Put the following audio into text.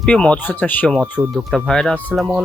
প্রিয় মৎস্য চাষী ও মৎস্য উদ্যোক্তা ভাইরা, আসসালামু।